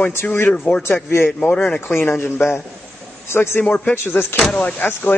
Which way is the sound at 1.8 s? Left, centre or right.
Left.